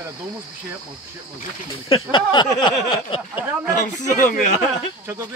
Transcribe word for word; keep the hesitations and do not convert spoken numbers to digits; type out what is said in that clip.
Domuz bir şey yapmaz, bir şey yapmaz. Yakın demiş. Adamlar Gamsız adam ya. Çadırda.